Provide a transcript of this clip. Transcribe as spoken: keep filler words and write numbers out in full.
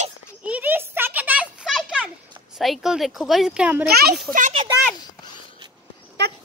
It is second hand cycle. Cycle देखो guys, कैमरे से भी छोटी। Second hand.